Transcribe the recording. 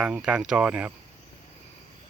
กลางจอเนี่ยครับ